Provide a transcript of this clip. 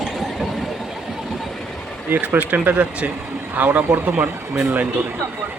এই এক্সপ্রেস ট্রেনটা যাচ্ছে হাওড়া বর্ধমান মেন লাইন ধরে।